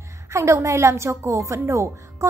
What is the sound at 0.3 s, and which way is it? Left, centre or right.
A woman's voice, right.